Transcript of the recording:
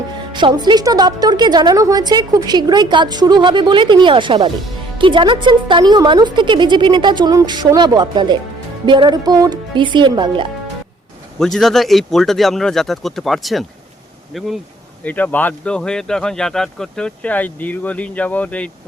সংশ্লিষ্ট দপ্তরকে জানানো হয়েছে, খুব শীঘ্রই কাজ শুরু হবে বলে তিনি আশাবাদী। কি জানাচ্ছেন স্থানীয় মানুষ থেকে বিজেপি নেতা, চলুন শোনাবো আপনাদের। Bureau report, BCN Bangla. বলছি দাদা, এই পোলটা দিয়ে আপনারা যাতায়াত করতে পারছেন? দেখুন, এটা বাধ্য হয়ে তো এখন যাতায়াত করতে হচ্ছে। আজ দীর্ঘদিন যাবৎ এই